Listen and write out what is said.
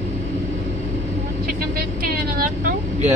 Chicken biscuit and a leftover? Yeah.